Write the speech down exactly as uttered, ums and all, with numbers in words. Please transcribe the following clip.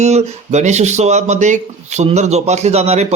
गणेशोत्सवामध्ये सुंदर जोपासले जाणारे.